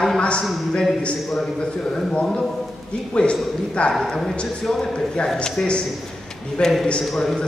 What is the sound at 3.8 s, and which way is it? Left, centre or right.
Speech, left.